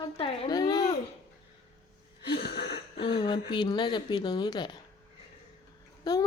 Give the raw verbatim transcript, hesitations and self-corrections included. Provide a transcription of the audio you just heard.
มันแต่อันนี้ เออมันปีนน่าจะปีนตรงนี้แหละ ลง